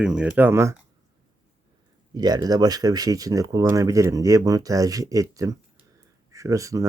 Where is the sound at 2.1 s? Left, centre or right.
Centre.